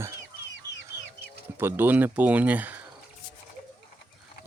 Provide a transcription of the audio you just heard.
Поддони повні.